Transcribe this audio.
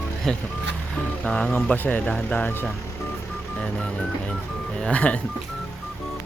Nangangamba siya eh, dahan-dahan siya. Ayan, ayan, ayan, ayan. Ayan.